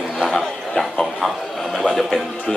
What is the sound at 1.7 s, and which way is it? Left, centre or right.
Music, centre.